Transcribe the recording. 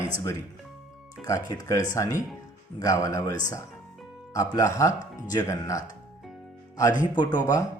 बरी. काखेत कळसानी गावाला वळसा, आपला हात जगन्नाथ. आधी पोटोबा.